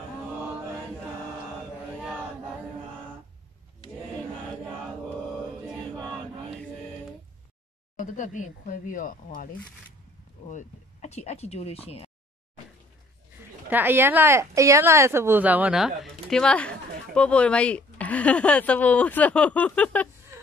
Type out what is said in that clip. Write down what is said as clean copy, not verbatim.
တက်တက်ပြီးရင်ခွဲပြီးတော့ဟိုဟာလေဟိုအချီအချီကျိုးလေးရှင် ဒါအရန်လှအရန်လှရဲ့စပူဆောင်ပေါ့နော်ဒီမှာပို့ပို့မကြီးစပူစပူ။